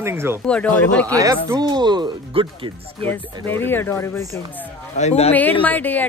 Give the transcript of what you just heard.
Think so. Two adorable kids. I have two good kids. Yes, very adorable kids. Who made my day.